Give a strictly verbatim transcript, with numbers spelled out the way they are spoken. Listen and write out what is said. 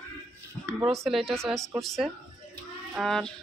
বড় ছেলে এটা চয়েস করছে। আর।